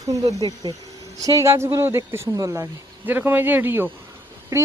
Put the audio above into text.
সুন্দর দেখতে, সেই গাছগুলোও দেখতে সুন্দর লাগে। যেরকম এই যে রিও।